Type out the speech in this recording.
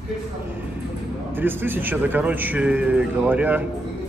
30 тысяч это, короче говоря,